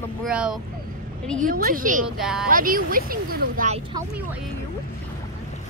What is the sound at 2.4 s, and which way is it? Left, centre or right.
Speech, right.